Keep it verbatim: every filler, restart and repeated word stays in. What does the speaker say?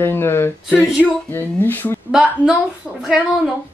Il y a une... Ce duo. Il y a une michou. Bah non, vraiment non.